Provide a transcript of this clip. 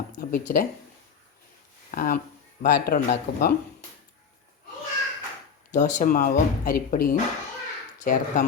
അപ്പോൾ ഇച്ചിരി ബാറ്റർ ഉണ്ടാക്കുമ്പം ദോശമാവും അരിപ്പൊടിയും ചേർത്താൽ.